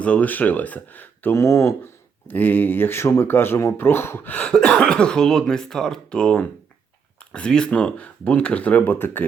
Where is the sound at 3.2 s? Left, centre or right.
Left.